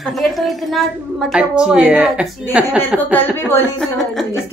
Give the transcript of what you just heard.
ये तो इतना मतलब वो है ना, अच्छी है। दीदी मेरे को कल भी बोली थी।